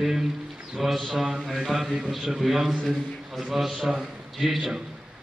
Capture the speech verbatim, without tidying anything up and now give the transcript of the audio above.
Tym zwłaszcza najbardziej potrzebującym, a zwłaszcza dzieciom.